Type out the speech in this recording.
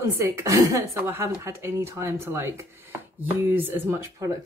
Sick, so I haven't had any time to like use as much product.